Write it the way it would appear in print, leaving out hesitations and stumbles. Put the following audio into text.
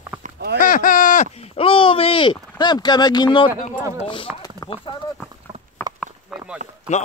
Lóvé! Nem kell meginnod. Van horvát, Bosanac, meg magyar. Na.